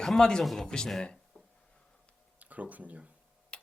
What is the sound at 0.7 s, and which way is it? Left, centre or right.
Speech, centre.